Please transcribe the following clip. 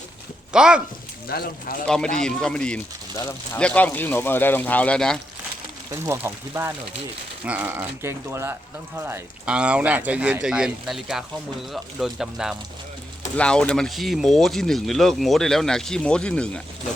กล้อง ผมได้รองเท้าแล้ว กล้องไม่ได้ยินกล้องไม่ได้ยิน ผมได้รองเท้า เรียกกล้องกินขนมเออได้รองเท้าแล้วนะ เป็นห่วงของที่บ้านหน่อยพี่ อ่า กางเกงตัวละต้องเท่าไหร่ เอานะใจเย็นใจเย็น นาฬิกาข้อมือก็โดนจำนำ เราเนี่ยมันขี้โม้ที่หนึ่งเลยเลิกโม้ได้แล้วนะขี้โม้ที่หนึ่งอ่ะ เดี๋ยว